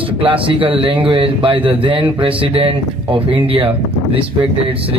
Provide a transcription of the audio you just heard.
Classical language by the then President of India, respected Sri.